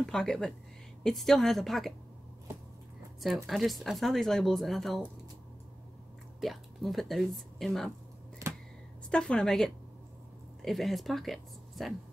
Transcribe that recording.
Pocket, but it still has a pocket. So I saw these labels and I thought, yeah, I'm gonna put those in my stuff when I make it, if it has pockets. So.